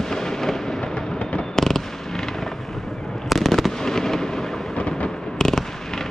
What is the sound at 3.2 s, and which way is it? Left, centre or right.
Fireworks, centre.